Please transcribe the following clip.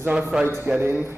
He's not afraid to get in.